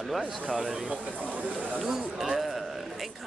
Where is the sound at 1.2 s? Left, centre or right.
Right.